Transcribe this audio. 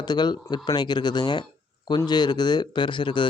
வாத்துகள் விற்பனைக்கு இருக்குதுங்க. குஞ்சு இருக்குது, பெருசு இருக்குது.